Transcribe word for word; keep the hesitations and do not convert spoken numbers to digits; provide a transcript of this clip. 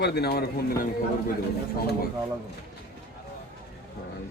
দিন আমার ফোন দিন, আমি খবর করে দেবো সোমবার। হ্যাঁ।